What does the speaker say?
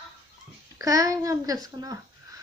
Okay, I'm just gonna